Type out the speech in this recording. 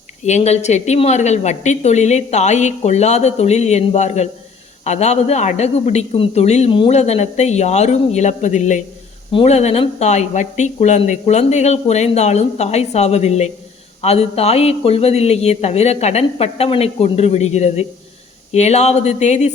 எங்கள் செட்டிமார்கள் வட்டி தொழிலை தாயை கொல்லாத தொழில் என்பார்கள். அதாவது அடகு பிடிக்கும் தொழில் மூலதனத்தை யாரும் இழப்பதில்லை. மூலதனம் தாய், வட்டி குழந்தை. குழந்தைகள் குறைந்தாலும் தாய் சாவதில்லை. அது தாயை கொல்வதில்லையே தவிர கடன் பட்டவனை கொன்று விடுகிறது. 7வது தேதி.